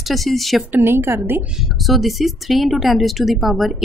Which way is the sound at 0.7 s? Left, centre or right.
Right.